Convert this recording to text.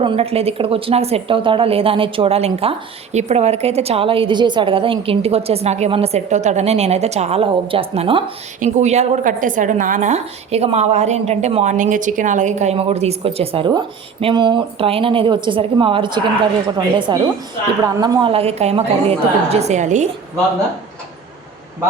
ఉండట్లేదు. ఇక్కడికి వచ్చినాక సెట్ అవుతాడా లేదా అనేది చూడాలి. ఇంకా ఇప్పటి వరకు అయితే చాలా ఇది చేశాడు కదా, ఇంక ఇంటికి వచ్చేసి నాకు ఏమన్నా సెట్ అవుతాడని నేనైతే చాలా హోప్ చేస్తున్నాను. ఇంక ఉయ్యాలు కూడా కట్టేశాడు నాన్న. ఇక మా వారు ఏంటంటే మార్నింగ్ చికెన్ అలాగే కైమ కూడా తీసుకొచ్చేసారు. మేము ట్రైన్ అనేది వచ్చేసరికి మా వారు చికెన్ కర్రీ ఒకటి వండేశారు. ఇప్పుడు అన్నము అలాగే కైమ కర్రీ అయితే కుక్ చేసేయాలి. బాగుందా?